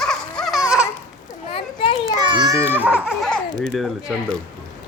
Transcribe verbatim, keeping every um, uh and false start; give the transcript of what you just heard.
ವಿಡಿಯೋದಲ್ಲಿ ವಿಡಿಯೋದಲ್ಲಿ ಚಂದ ಉಂಟು.